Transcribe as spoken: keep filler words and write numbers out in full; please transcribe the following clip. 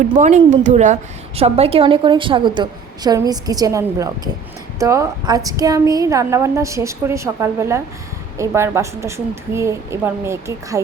Good morning বন্ধুরা, সবাইকে অনেক অনেক স্বাগত শর্মিস কিচেন অ্যান্ড ব্লগে। তো আজকে আমি রান্নাবান্না শেষ করে সকালবেলা এবার বাসন টাসন ধুয়ে এবার মেয়েকে খাই।